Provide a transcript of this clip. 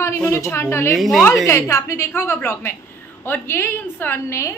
इन्होंने छान डाले, मॉल गए थे, आपने देखा होगा ब्लॉग में। और ये इंसान ने।